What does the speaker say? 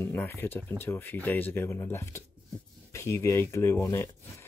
Knackered up until a few days ago when I left PVA glue on it.